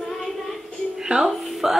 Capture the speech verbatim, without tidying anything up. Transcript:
How fun!